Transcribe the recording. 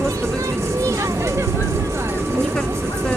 Просто выглядит смешно. Мені кажется, це.